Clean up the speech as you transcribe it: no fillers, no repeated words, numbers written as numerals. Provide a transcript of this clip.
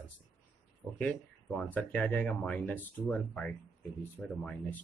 से। ओके, तो आंसर क्या आ जाएगा, -2 एंड 5 के बीच में, तो माइनस।